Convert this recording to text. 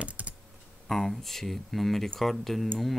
Ah, sì, non mi ricordo il numero.